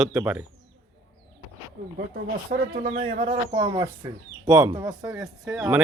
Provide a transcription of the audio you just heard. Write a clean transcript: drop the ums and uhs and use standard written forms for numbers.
ধরতে পারে? গত বছরের তুলনায় এবার আরো কম আসছে। কম। গত বছর এসছে। মানে।